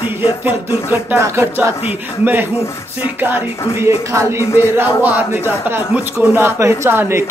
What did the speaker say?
है, फिर दुर्घटना घट जाती। मैं हूँ शिकारी गुड़िए, खाली मेरा वार नहीं जाता, मुझको ना पहचाने।